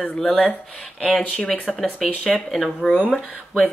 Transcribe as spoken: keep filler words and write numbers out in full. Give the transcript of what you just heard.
Lilith, and she wakes up in a spaceship in a room with